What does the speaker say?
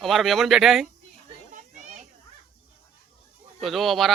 અમારા મહેમાન બેઠા છે. તો જો અમારા.